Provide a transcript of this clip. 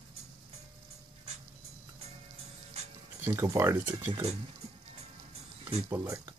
I think of artists, I think of people like